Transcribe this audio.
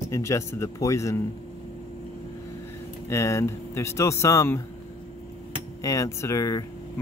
Ingested the poison, and there's still some ants that are